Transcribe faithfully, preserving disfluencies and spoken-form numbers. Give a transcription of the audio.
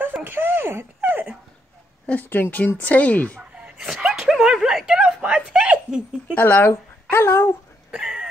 Doesn't care. Look. It's drinking tea. It's drinking my black. Get off my tea. Hello. Hello.